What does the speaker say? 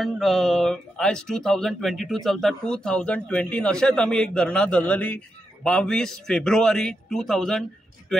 आयज 2022 चलता. 2020 अशेंच आमी एक धरणां धरलेली 22 फेब्रुवारी 2020.